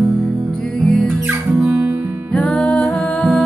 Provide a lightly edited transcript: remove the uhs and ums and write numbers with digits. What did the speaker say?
Do you know?